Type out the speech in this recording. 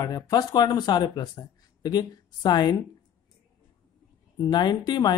First quadrant में सारे plus हैं। देखिए साइन 90 -